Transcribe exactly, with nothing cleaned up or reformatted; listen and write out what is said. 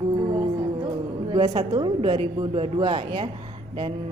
dua puluh satu dua ribu dua puluh dua ya. Dan